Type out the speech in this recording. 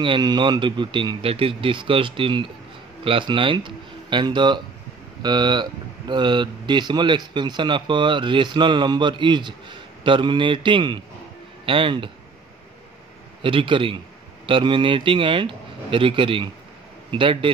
And non-repeating, that is discussed in class 9th. And the decimal expansion of a rational number is terminating and recurring, terminating and recurring. That